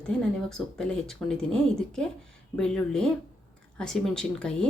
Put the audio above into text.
ನಾನು ಇವಾಗ ಸೊಪ್ಪೆಲ್ಲ ಹೆಚ್ಕೊಂಡಿದ್ದೀನಿ. ಇದಕ್ಕೆ ಬೆಳ್ಳುಳ್ಳಿ, ಹಸಿಮೆಣ್ಸಿನ್ಕಾಯಿ.